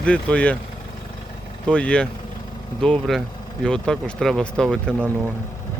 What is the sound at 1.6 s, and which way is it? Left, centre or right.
Speech, centre.